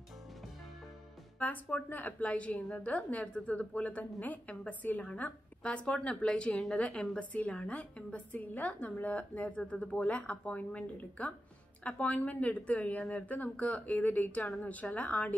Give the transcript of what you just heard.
പാസ്പോർട്ടിന് അപ്ലൈ ചെയ്യുന്നത് നേരത്തേതുപോലെ തന്നെ എംബസിയിലാണ്. പാസ്പോർട്ടിന് അപ്ലൈ ചെയ്യേണ്ടത് എംബസിയിലാണ്. എംബസിയിൽ നമ്മൾ നേരത്തേതുപോലെ അപ്പോയിൻമെൻറ്റ് എടുക്കുക. അപ്പോയിൻമെൻറ്റ് എടുത്തു കഴിയാൻ നേരത്ത് നമുക്ക് ഏത് ഡേറ്റ് ആണെന്ന് വെച്ചാൽ ആ.